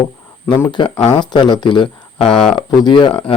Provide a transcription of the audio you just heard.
നമുക്ക് ആ സ്ഥലത്തിൽ പുതിയ